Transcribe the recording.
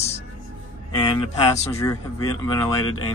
And the passenger ventilated.